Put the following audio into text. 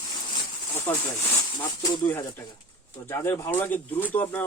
Offer price মাত্র 2000 টাকা। তো যাদের ভালো লাগে দ্রুত আপনারা।